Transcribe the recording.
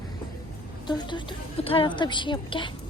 Dur dur dur. Bu tarafta bir şey yok. Gel.